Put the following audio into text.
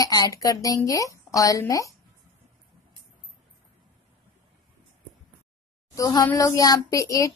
Add कर देंगे oil में। तो हम लोग यहाँ पे 8